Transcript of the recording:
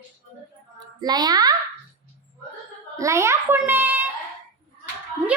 லயா, லயா பொண்ணு, இங்கே.